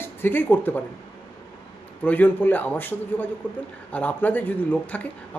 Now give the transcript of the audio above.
থেকেই করতে পারেন। প্রয়োজন পড়লে আমার সাথে যোগাযোগ করবেন, আর আপনাদের যদি লোক থাকে।